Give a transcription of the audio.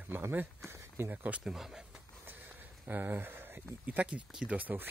Mamy i na koszty mamy. I taki dostał.